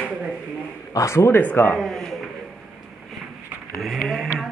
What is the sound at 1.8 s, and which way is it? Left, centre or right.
Speech, centre.